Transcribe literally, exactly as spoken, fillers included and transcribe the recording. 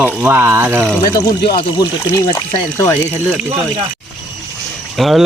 ว่าเด้อ แม่ตัวหุ่นอยู่เอาตัวหุ่นตัวนี้มาใส่ซอยนี่ใช้เลือดไปซอย เอา